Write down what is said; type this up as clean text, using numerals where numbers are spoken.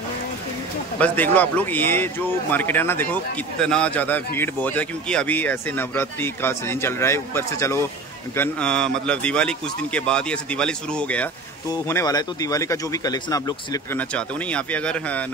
बस देख लो आप लोग, ये जो मार्केट है ना, देखो कितना ज़्यादा भीड़ बहुत है, क्योंकि अभी ऐसे नवरात्रि का सीजन चल रहा है। ऊपर से चलो मतलब दिवाली कुछ दिन के बाद ही ऐसे दिवाली शुरू हो गया तो होने वाला है। तो दिवाली का जो भी कलेक्शन आप लोग सिलेक्ट करना चाहते हो ना, यहाँ पे अगर।